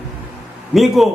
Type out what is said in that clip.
మీకు.